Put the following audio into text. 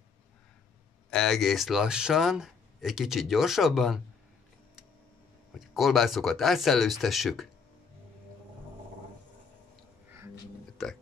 Egész lassan, egy kicsit gyorsabban, hogy kolbászokat átszellőztessük.